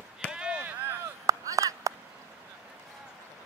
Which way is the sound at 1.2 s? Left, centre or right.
Right.